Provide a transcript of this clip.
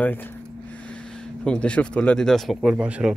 هيك، فهمتني؟ شفتوا الاديداس من قبل ب10.